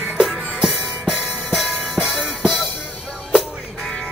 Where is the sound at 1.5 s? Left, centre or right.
Centre.